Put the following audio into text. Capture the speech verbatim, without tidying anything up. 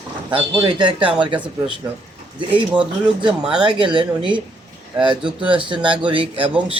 তারপর এটা একটা আমার কাছে প্রশ্ন যে এই ভদ্রলোক যে মারা গেলেন, উনি যুক্তরাষ্ট্রের নাগরিক এবং।